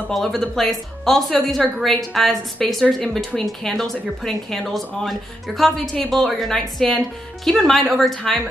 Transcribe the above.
All over the place. Also, these are great as spacers in between candles if you're putting candles on your coffee table or your nightstand. Keep in mind over time,